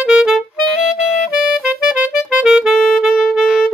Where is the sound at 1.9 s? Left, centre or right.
Centre.